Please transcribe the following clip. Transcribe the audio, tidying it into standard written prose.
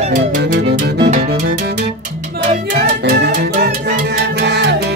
Mañana cuando me vaya.